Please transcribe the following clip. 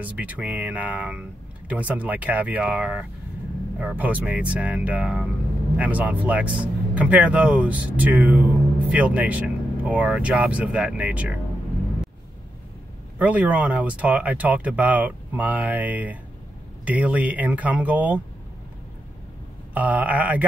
Between doing something like Caviar or Postmates and Amazon Flex, compare those to Field Nation or jobs of that nature. Earlier on, I talked about my daily income goal. I